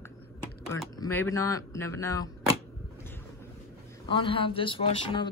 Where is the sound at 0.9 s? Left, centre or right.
Centre.